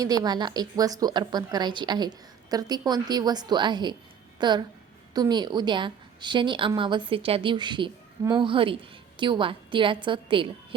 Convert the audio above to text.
देवाला एक वस्तू अर्पण करायची आहे. तर ती कोणती वस्तू आहे? तर तुम्ही उद्या शनी अमावस्येच्या दिवशी मोहरी किंवा तिळाचं तेल हे.